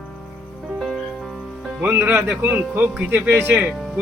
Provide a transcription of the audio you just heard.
বন্ধুরা দেখুন, খুব খিদে পেয়েছে।